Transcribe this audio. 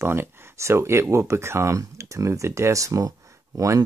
On it. So it will become, to move the decimal, 1.